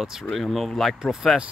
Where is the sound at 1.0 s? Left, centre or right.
Centre.